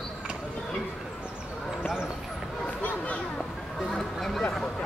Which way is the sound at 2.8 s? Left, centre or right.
Left.